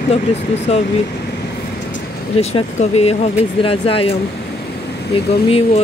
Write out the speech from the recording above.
Chrystusowi, że świadkowie Jehowy zdradzają Jego miłość.